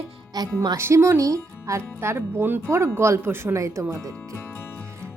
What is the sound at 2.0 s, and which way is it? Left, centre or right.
Speech, right.